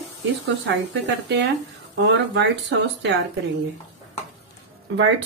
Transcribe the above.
इसको साइड पे करते हैं और व्हाइट सॉस तैयार करेंगे। व्हाइट।